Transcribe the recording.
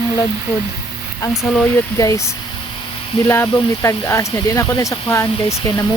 Tanglad pod. Ang saluyot, guys, nilabong ni tag-as niya. Di na ko na sa kuhaan, guys, kay namo.